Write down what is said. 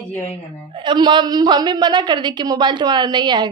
Mummy मना कर दी कि मोबाइल तुम्हारा नहीं आएगा।